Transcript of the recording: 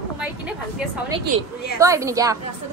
সোমাই কিনে ভালকে চাওঁ নেকি? তই আহিবি নেকি? আহ।